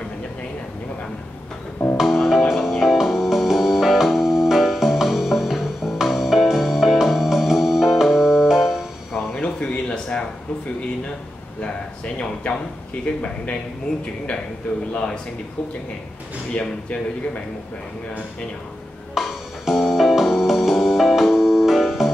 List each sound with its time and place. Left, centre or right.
2.0 s music: centre
9.3 s a sound: centre
12.2 s a sound: centre
13.9 s a man's voice: centre
16.5 s a man's voice: left
19.1 s music: centre